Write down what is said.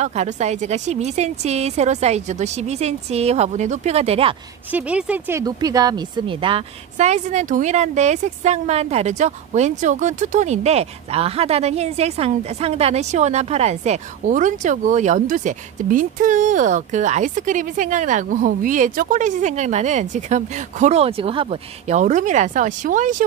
가로 사이즈가 12cm, 세로 사이즈도 12cm, 화분의 높이가 대략 11cm의 높이감 있습니다. 사이즈는 동일한데 색상만 다르죠. 왼쪽은 투톤인데 하단은 흰색, 상단은 시원한 파란색, 오른쪽은 연두색. 민트 그 아이스크림이 생각나고 위에 초콜릿이 생각나는 지금 그런 지금 화분. 여름이라서 시원시원.